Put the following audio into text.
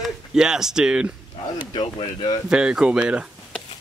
Yes, dude. That was a dope way to do it. Very cool, Beta.